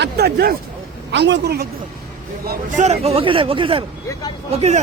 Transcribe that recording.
आत्ता जस्ट आंघोळ करून फक्त. सर, वकील साहेब, वकील साहेब, वकील साहेब.